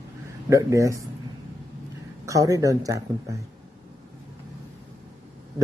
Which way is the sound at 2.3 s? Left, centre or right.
Centre.